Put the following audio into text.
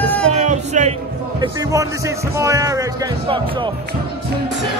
It's my old seat. If he wanders into my area, he's getting fucked off.